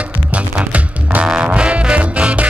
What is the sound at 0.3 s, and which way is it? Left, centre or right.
Music, right.